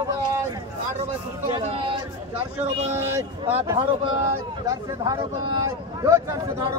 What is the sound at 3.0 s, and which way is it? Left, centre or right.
Speech, centre.